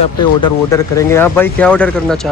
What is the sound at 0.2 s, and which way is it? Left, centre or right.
A man's voice, centre.